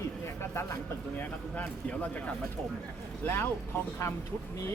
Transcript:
เนี่ยก็ด้านหลังตึกตรงนี้ครับทุกท่าน เดี๋ยวเราจะกลับมาชม แล้วทองคำชุดนี้